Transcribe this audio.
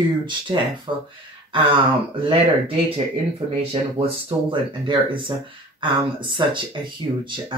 Huge theft. Letter, data, information was stolen, and there is such a huge